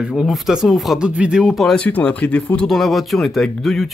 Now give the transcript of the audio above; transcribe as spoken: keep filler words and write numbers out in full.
On, de toute façon, on vous fera d'autres vidéos par la suite. On a pris des photos dans la voiture, on était avec deux youtubeurs.